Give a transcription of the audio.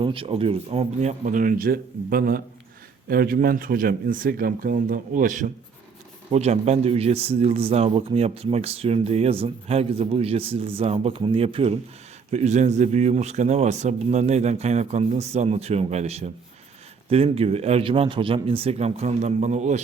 Sonuç alıyoruz. Ama bunu yapmadan önce bana Ercüment Hocam Instagram kanalından ulaşın. Hocam ben de ücretsiz yıldızname bakımı yaptırmak istiyorum diye yazın. Herkese bu ücretsiz yıldızname bakımını yapıyorum. Ve üzerinizde büyü muska ne varsa bunlar neyden kaynaklandığını size anlatıyorum kardeşlerim. Dediğim gibi Ercüment Hocam Instagram kanalından bana ulaşın.